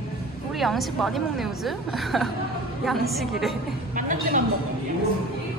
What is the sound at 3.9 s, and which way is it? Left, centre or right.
Speech, right.